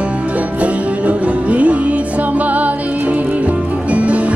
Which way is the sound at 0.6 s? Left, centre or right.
Right.